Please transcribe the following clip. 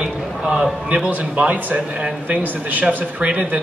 Nibbles and bites and things that the chefs have created that